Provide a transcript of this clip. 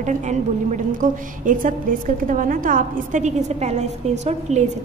Button and volume button को एक साथ प्रेस करके दबाना, तो आप इस तरीके से पहला स्क्रीनशॉट ले सकते।